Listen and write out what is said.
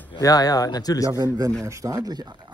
Ja, natürlich. Ja, wenn er staatlich